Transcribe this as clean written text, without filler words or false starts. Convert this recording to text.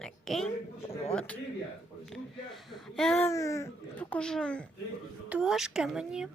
Окей, вот. Я вам покажу трошки мені.